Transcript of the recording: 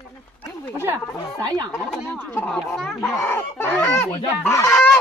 不是，咱养的和那就是不一样。不一样，我家不一样。